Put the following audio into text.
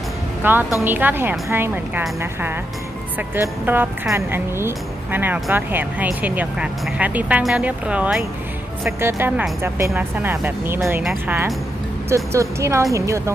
ก็ตรงนี้ก็แถมให้เหมือนกันนะคะ สเกิร์ตรอบคันอันนี้มะนาวก็แถมให้เช่นเดียวกันนะคะ ติดตั้งแล้วเรียบร้อย สเกิร์ตด้านหลังจะเป็นลักษณะแบบนี้เลยนะคะ จุดๆที่เราเห็นอยู่ตรง